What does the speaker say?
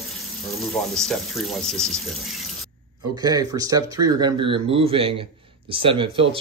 We're gonna move on to step three once this is finished. Okay, for step three, we're gonna be removing the sediment filter.